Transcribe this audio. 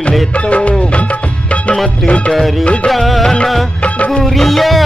ले तो मत डर जाना गुरिया।